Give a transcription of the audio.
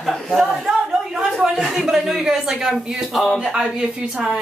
No, you don't have to go into anything, but I know you guys, like, you guys performed at IB a few times.